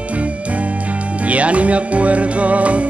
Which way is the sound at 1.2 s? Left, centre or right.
Right.